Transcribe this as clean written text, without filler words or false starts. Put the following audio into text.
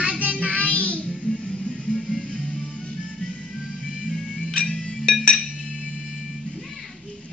माझं नाही.